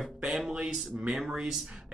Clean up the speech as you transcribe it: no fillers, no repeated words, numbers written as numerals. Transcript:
Families, memories.